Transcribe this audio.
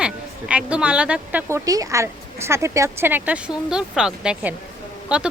একদম আলাদা একটা কোটি, আর সাথে পাচ্ছেন একটা সুন্দর ফ্রক। দেখেন কত।